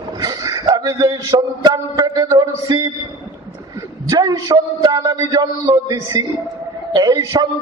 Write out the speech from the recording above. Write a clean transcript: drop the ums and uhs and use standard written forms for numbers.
আমি যেই সন্তান পেটে ধরছি, যেই সন্তান আমি জন্ম দিছি, এই সন্তান।